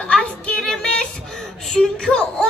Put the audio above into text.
Askerimiz. Çünkü o.